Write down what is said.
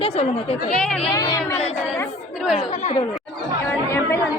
சொல்லுங்க, கேட்கல. திருவள்ளூர். திருவள்ளூர். என் பேர் வந்து.